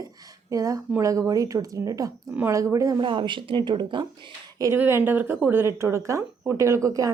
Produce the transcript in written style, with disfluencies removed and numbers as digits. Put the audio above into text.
പിന്നെ മുളക് പൊടി ഇട്ട് കൊടുത്തിട്ടുണ്ട് കേട്ടോ. മുളക് പൊടി നമ്മുടെ ആവശ്യത്തിന് ഇട്ട് കൊടുക്കാം. എരിവ് വേണ്ടവർക്ക് കൂടുതൽ ഇട്ട് കൊടുക്കാം. കുട്ടികൾക്കൊക്കെ.